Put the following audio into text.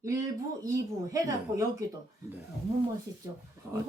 1부, 2부 해갖고 여기도 네. 너무 멋있죠. 아,